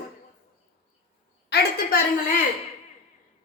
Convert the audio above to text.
அடுத்து பாருங்களேன்.